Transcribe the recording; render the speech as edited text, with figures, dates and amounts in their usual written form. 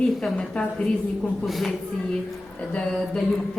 Квітами, так, різні композиції дають.